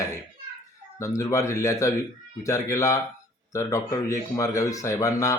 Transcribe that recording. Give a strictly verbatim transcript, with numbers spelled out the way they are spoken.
आहे. नंदुरबार जिल्ह्याचा वि विचार केला तर डॉक्टर विजयकुमार गावित साहेबांना.